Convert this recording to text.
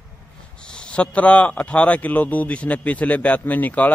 17-18 kilo दूध इसने पिछले ब्यात में निकाला।